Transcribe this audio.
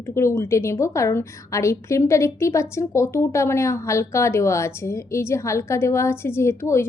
একটু করে উল্টে নেব, কারণ আর এই ফ্লেমটা দেখতেই পাচ্ছেন কতটা মানে হালকা দেওয়া আছে। এই যে হালকা দেওয়া আছে যেহেতু, ওই।